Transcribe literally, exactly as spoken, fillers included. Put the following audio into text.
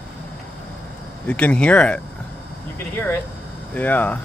You can hear it. You can hear it. Yeah.